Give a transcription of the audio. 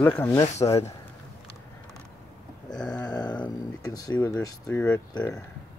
Look on this side, and you can see where there's three right there.